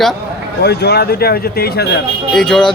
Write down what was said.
ওই জোড়া দুইটা হয়েছে 23,000। এই জোড়া।